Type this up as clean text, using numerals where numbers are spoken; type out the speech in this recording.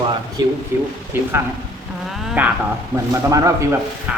คิ้วข้างเนี้ย กาดเหรอเหมือนประมาณว่า feel แบบหา